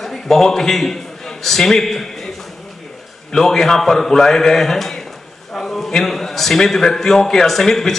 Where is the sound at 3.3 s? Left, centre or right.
Centre.